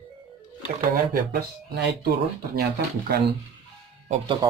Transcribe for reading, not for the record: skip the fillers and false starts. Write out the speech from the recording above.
Tegangan B plus naik turun ternyata bukan optocoupler.